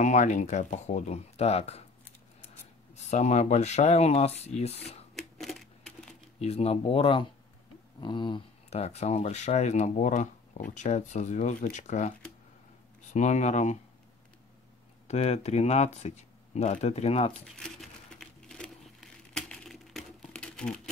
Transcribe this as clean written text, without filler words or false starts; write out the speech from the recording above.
Маленькая, походу. Так, самая большая у нас из набора. Так, самая большая из набора получается звездочка с номером Т13. Да, Т13.